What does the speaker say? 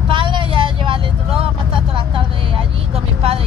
Padres, ya llevarles droga, vamos a estar todas las tardes allí con mis padres.